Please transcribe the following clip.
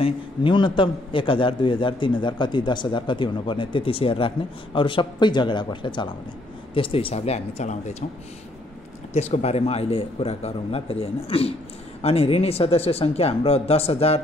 न्यूनतम 1000, 2000, 3000, कति 10,000 कति हुनुपर्ने त्यति सेयर राख्ने, अरू सबै जगेडा कोषले चलाउने, त्यस्तो हिसाबले हामी चलाउँदैछौँ। त्यसको बारेमा अहिले कुरा गरौँला फेरि हैन। अनि ऋणी सदस्य सङ्ख्या हाम्रो 10,000।